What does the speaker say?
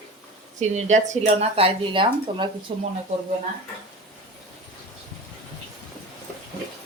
চিনিটা ছিল না তাই দিলাম, তোমরা কিছু মনে করবে না।